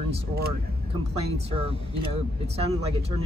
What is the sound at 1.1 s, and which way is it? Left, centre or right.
Speech, centre.